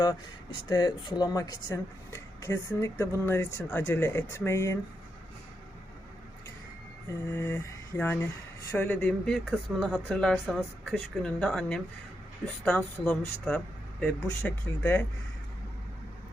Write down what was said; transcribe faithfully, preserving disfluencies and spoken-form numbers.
İşte sulamak için. Kesinlikle bunlar için acele etmeyin. Ee, yani şöyle diyeyim, bir kısmını hatırlarsanız kış gününde annem üstten sulamıştı ve bu şekilde.